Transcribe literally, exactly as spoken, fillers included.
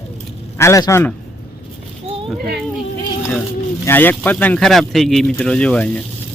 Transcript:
હાલે સોનું. જો, આ એક પતંગ ખરાબ થઈ ગઈ મિત્રો, જોવા અહીંયા.